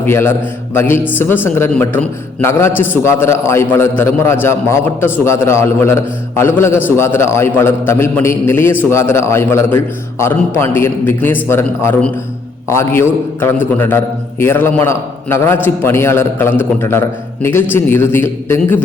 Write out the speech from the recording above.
வகில் சிவசங்கரன் மற்றும் நகராட்சி சுகாதார ஆய்வாளர் தர்மராஜா, மாவட்ட சுகாதார அலுவலர், அலுவலக சுகாதார ஆய்வாளர் தமிழ்மணி, நிலைய சுகாதார ஆய்வாளர்கள் அருண் பாண்டியன், விக்னேஸ்வரன், அருண் ஆகியோர் கலந்து கொண்டனர். ஏராளமான நகராட்சி பணியாளர் கலந்து கொண்டனர். நிகழ்ச்சியின் இறுதியில் டெங்கு.